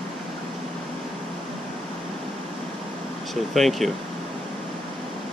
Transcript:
Say thank you.